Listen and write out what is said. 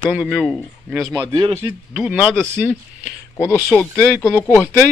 Minhas madeiras e do nada assim, quando eu soltei, quando eu cortei.